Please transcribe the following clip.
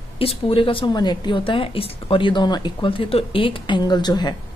इस पूरे का सम 180 होता है इस, और ये दोनों इक्वल थे, तो एक एंगल जो है।